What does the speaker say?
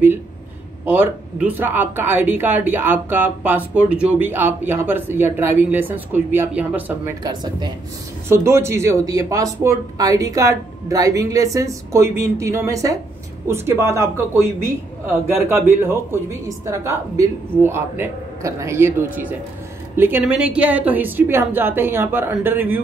Bill, और दूसरा आपका आईडी कार्ड या आपका पासपोर्ट, जो भी आप यहाँ पर, या ड्राइविंग लाइसेंस, कुछ भी आप यहाँ पर सबमिट कर सकते हैं। सो दो चीज़ें होती है, passport, ID card, driving licence, कोई भी इन तीनों में से। उसके बाद आपका कोई भी घर का बिल हो, कुछ भी इस तरह का बिल वो आपने करना है, ये दो चीज़ें। लेकिन मैंने किया है तो हिस्ट्री पे हम जाते हैं, यहाँ पर अंडर रिव्यू।